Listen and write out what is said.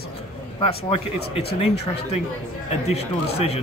That's like it's an interesting additional decision.